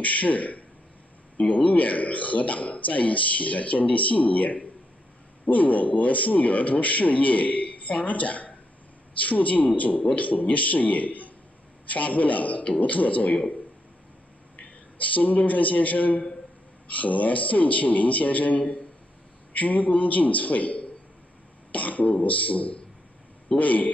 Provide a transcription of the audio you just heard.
是永远和党在一起的坚定信念，为我国妇女儿童事业发展、促进祖国统一事业发挥了独特作用。孙中山先生和宋庆龄先生鞠躬尽瘁，大公无私，为。